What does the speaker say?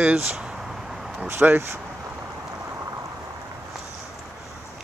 Is we're safe.